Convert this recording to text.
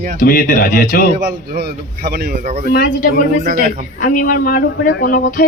তুমি এতে রাজি আছো? মা যেটা বলবে সেটাই। আমি আমার মার উপরে কোনো কথাই।